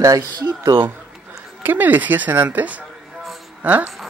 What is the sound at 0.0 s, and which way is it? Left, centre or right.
Speech, right.